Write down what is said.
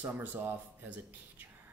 Summers off as a teacher.